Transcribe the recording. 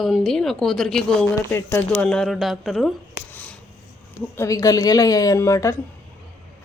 ఉంది. నా కూతురికి గోంగూర పెట్టద్దు అన్నారు డాక్టరు. అవి గలిగలు అయ్యాయి అన్నమాట.